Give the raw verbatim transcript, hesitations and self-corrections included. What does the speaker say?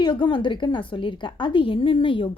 யோகம் வந்திருக்குன்னு நான் சொல்லியிருக்கேன். அது என்னென்ன யோகம்?